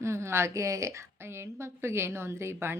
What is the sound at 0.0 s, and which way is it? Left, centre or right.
Speech, right.